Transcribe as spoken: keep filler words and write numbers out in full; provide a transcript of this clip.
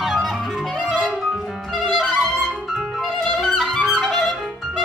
(no speech)